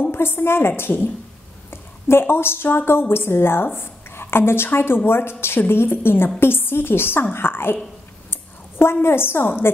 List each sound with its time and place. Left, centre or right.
0.0 s a woman's voice: left
8.3 s a sound: left
9.0 s a woman's voice: left